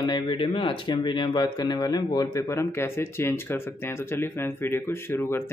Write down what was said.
नए वीडियो में। आज के हम वीडियो में बात करने वाले हैं वॉलपेपर हम कैसे चेंज कर सकते हैं। तो चलिए फ्रेंड्स वीडियो को शुरू करते हैं।